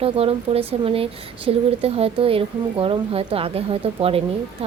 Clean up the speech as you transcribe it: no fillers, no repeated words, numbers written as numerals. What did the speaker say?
গরম পড়েছে, মানে শিলিগুড়িতে হয়তো এরকম গরম হয়তো আগে হয়তো পড়েনি।